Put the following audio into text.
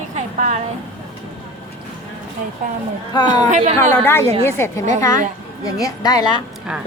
ไข่ปลาเลย ไข่ปลาหมึก พอเราได้อย่างนี้เสร็จเห็นไหมคะ อย่างนี้ได้ละ ค่ะ